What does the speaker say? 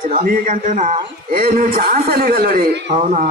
నీకంటేనా? ఏ నువ్వు చాలా తెలియగలడి. అవునా?